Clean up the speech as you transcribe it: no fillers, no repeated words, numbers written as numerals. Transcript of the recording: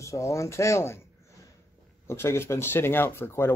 It's all untailing. Looks like it's been sitting out for quite a